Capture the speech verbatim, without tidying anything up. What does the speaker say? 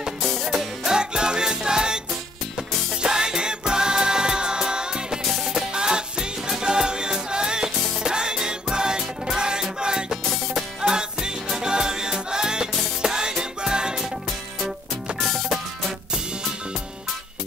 The glorious light shining bright. I've seen the glorious light shining bright, bright, bright. I've seen the glorious light shining bright.